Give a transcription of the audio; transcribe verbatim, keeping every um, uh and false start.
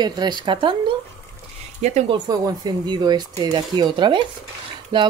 Rescatando. Ya tengo el fuego encendido este de aquí otra vez. La